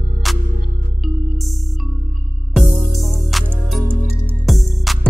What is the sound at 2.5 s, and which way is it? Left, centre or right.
Music, centre.